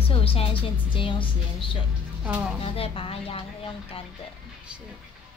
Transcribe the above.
所以我现在先直接用食盐水，然后再把它压，用干的。是。